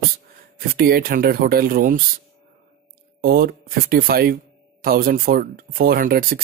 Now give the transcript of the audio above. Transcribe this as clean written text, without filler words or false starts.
5,800 hotel rooms और 55,406।